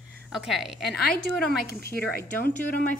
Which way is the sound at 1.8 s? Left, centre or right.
Left.